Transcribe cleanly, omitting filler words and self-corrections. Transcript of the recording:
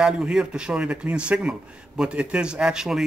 Value here to show you the clean signal, but it is actually